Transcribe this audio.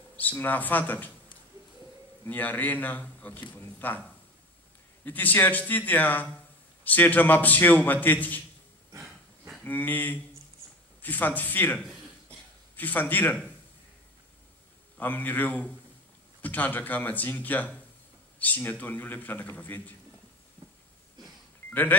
Sy nahafantatra ny harena ao an-kibon'ny tany. Ity sehatra ity dia sehatra mampiseho matetika ny fifandifirana, fifandirana amin'ireo mpitrandraka majinika sy ny ataon'ny olona hoe mpitrandraka vaventy. Indraindray.